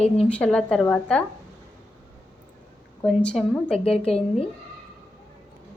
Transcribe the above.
5 నిమిషాల తర్వాత కొంచెము దగ్గరికి అయింది.